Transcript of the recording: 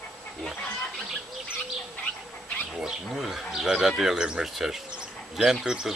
От. Вот. Ну, зарядили ми це ж ленту ту.